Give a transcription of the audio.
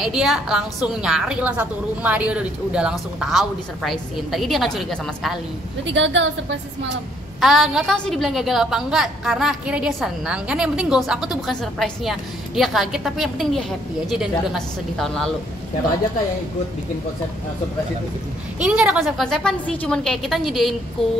Dia langsung nyari lah satu rumah, dia udah langsung tahu di surprisein. Tadi dia nggak curiga sama sekali. Berarti gagal surprise semalam? Nggak tahu sih dibilang gagal apa enggak, karena akhirnya dia senang. Kan yang penting goals aku tuh bukan surprise-nya dia kaget, tapi yang penting dia happy aja dan udah nggak sesedih tahun lalu. Siapa aja kak yang ikut bikin konsep surprise itu? Ini nggak ada konsep-konsepan sih, cuman kayak kita nyediain kue.